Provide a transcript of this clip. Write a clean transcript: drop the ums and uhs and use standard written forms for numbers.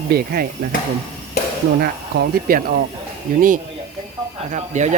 เบรกให้นะครับผม นู่นฮะของที่เปลี่ยนออกอยู่นี่ นะครับเดี๋ยวจะ